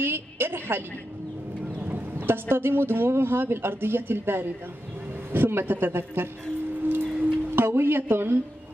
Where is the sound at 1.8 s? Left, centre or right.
Right.